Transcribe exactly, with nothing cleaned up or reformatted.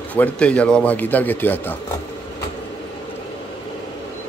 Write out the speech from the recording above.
Fuerte, ya lo vamos a quitar, que esto ya está.